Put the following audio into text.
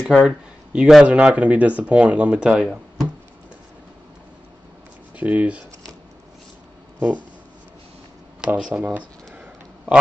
Card. You guys are not going to be disappointed, let me tell you. Jeez. Oh, that was something else.